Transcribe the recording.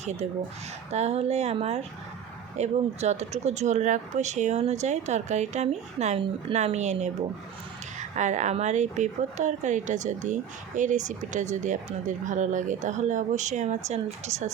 দেবো। তাহলে আমার এবং যতটুকু ঝোল রাখবো সেই অনুযায়ী তরকারিটা আমি নামিয়ে নেব। আর আমার এই পেঁপোর তরকারিটা যদি, এই রেসিপিটা যদি আপনাদের ভালো লাগে তাহলে অবশ্যই আমার চ্যানেলটি।